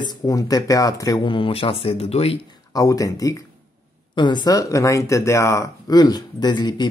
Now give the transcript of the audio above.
Un TPA 3116D2 autentic, însă înainte de a îl dezlipi.